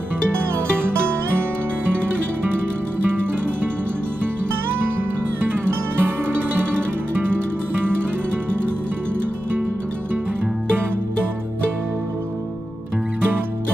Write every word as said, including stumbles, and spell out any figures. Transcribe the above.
(no speech)